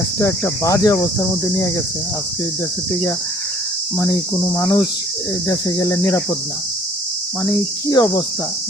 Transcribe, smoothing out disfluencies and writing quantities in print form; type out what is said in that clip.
দেশটা একটা বাজে অবস্থার মধ্যে নিয়ে গেছে। আজকে দেশে থেকে মানে কোনো মানুষ এই দেশে গেলে নিরাপদ না, মানে কি অবস্থা।